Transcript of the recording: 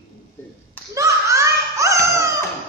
No, I. Oh!